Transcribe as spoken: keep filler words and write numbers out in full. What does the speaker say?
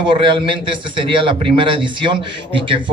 Realmente esta sería la primera edición y que fue.